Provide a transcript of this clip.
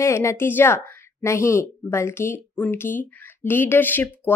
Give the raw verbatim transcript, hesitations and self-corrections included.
नतीजा नहीं, बल्कि उनकी लीडरशिप।